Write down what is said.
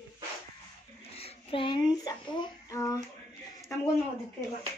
Friends, അപ്പോൾ നമുക്കൊന്ന് ഒതുക്കുക.